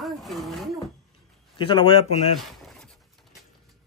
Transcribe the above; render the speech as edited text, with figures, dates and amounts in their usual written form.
Ay, qué bueno. Aquí se la voy a poner.